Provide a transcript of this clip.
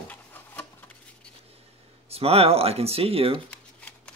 Smile, I can see you.